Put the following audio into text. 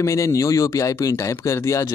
मैंने new UPI pin type कर दिया।